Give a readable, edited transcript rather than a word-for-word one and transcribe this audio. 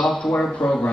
Software program.